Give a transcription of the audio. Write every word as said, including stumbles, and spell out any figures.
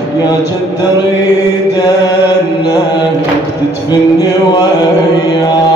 يا جد أريد انك تدفني وياك.